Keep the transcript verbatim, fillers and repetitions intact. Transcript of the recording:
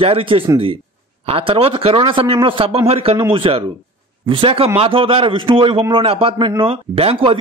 జారీ చేసింది. ఆ తర్వాత కరోనా సమయంలో సబ్బంహరి కన్నుమూశారు. విశాఖ మాధవధార విష్ణువైభవంలోని అపార్ట్మెంట్ను బ్యాంకు.